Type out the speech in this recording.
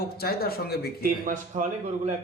চাহিদার সঙ্গে বিক্রি হয়। 3 মাস খাওয়ালে গরুগুলো।